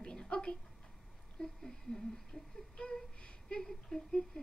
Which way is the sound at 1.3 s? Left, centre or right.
Centre.